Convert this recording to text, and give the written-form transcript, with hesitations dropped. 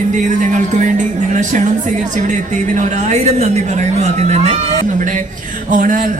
ചെയ്ത് ഞങ്ങൾക്ക് വേണ്ടി ഞങ്ങളെ ക്ഷണം സ്വീകരിച്ച് ഇവിടെ എത്തിയതിന് 1000 നന്ദി പറയുന്നു. ആദ്യം തന്നെ നമ്മുടെ ഓണർ.